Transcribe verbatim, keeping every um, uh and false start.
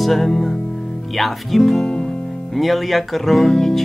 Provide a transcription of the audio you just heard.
Jsem já vtipů měl jak rolnička.